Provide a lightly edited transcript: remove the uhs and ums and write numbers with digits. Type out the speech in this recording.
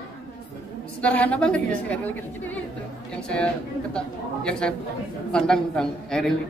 Sederhana banget gitu si Eril gitu. Jadi itu yang saya pandang tentang Eril.